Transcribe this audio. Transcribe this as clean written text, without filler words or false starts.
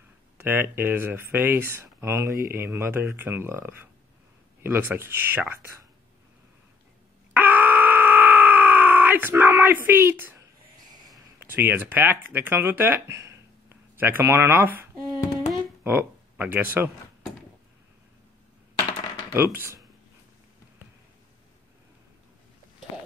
That is a face only a mother can love. He looks like he's shocked. Ah! I smell my feet! So he has a pack that comes with that. Does that come on and off? Mm-hmm. Oh, I guess so. Oops. Okay.